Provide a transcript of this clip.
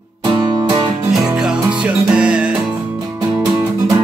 Here comes your man.